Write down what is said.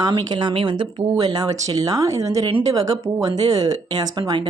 சாமிக்கு எல்லாமே வந்து பூ எல்லாம் வச்சிடலாம். இது வந்து 2 வகை பூ வந்து என் ஹஸ்பண்ட் வாங்கிட்டு.